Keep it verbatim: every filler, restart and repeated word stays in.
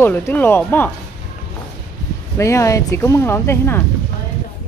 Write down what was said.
Rồi tôi lọ mà. Bây giờ chỉ có mừng lắm thế nào.